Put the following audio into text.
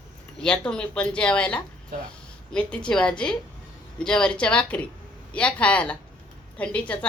या तुम्ही पण जेवायला. चला. मेथीची भाजी, ज्वारीच्या भाकरी, या खायला थंडीच्या.